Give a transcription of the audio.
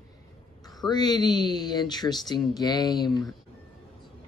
Pretty interesting game.